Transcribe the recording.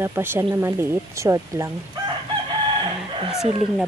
Pa siya na maliit, short lang. Siling na.